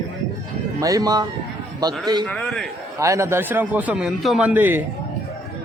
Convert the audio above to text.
మహిమ, భక్తి, ఆయన దర్శనం కోసం ఎంతోమంది.